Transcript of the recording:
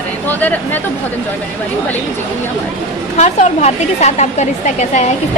रहे हैं। तो अगर मैं तो बहुत एंजॉय करने वाली हूँ, भले ही जीतूँ या हारूँ। हर्ष और भारती के साथ आपका रिश्ता कैसा है, किस